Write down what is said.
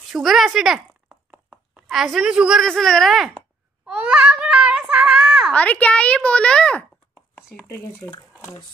Sugar acid है, acid नहीं sugar जैसे लग रहा है। ओ सारा। अरे क्या है ये बोल? सिट्रिक एसिड बस।